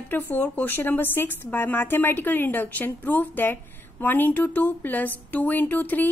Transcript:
Chapter 4, question number 6. By mathematical induction, prove that 1 into 2 plus 2 into 3.